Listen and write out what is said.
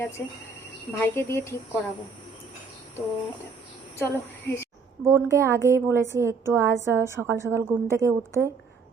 আছে, ভাইকে দিয়ে ঠিক করাবো। তো চলো। বোনকে আগেই বলেছি একটু আজ সকাল সকাল ঘুম থেকে উঠতে।